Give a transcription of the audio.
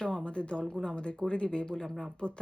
আমাদের দলগুলো আমাদের করে দিবে বলে আমরা।